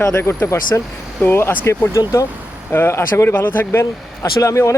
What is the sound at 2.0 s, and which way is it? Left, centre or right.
Speech, left.